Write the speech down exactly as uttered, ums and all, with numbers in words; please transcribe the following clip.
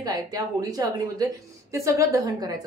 काय त्या होळीच्या अग्नीमध्ये ते सगळं दहन करायचं.